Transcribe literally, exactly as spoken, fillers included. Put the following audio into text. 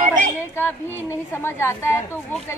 भरने का भी नहीं समझ आता है तो वो कई।